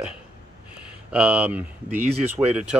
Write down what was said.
The easiest way to tell